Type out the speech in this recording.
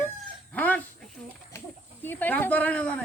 হাস। কি পাইছা? দাঁত বাড়ায় না জানে।